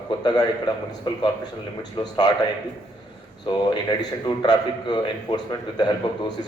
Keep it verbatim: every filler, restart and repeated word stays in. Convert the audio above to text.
కొత్తగా ఇక్కడ municipal corporation లిమిట్స్లో start అయింది. So in addition to traffic enforcement, with the help of those.